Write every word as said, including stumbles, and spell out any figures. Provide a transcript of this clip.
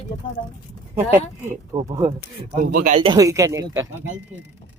ઉભો ઉભો ગાલ દે હોય કને.